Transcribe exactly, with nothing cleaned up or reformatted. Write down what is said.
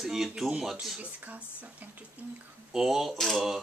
И думать о.